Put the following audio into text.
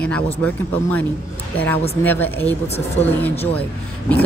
And I was working for money that I was never able to fully enjoy because